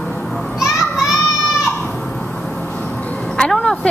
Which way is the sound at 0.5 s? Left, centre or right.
Centre.